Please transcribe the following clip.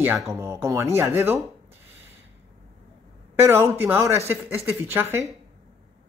Como anillo al dedo. Pero a última hora este fichaje.